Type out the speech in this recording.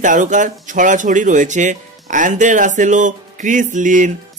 তারকার ছড়াছড়ি রয়েছে। Andre Russell, Chris Lynn,